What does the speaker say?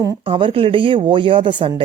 அவர்களிடையே ஓயாத சண்டை.